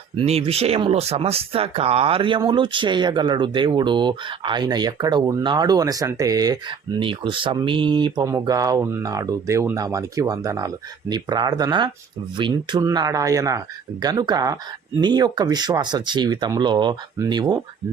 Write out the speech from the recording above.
నీ విషయంలో సమస్త కార్యములు చేయగలడు దేవుడు. ఆయన ఎక్కడ ఉన్నాడు అనేసి అంటే నీకు సమీపముగా ఉన్నాడు. దేవుని నామానికి వందనాలు. నీ ప్రార్థన వింటున్నాడు ఆయన. గనుక నీ యొక్క విశ్వాస జీవితంలో నీవు